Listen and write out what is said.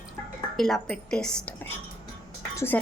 ఇలా పెట్టేస్తామే. చూసారా?